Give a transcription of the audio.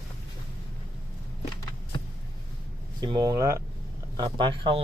กี่โมงแล้ว อ่ะไปเข้า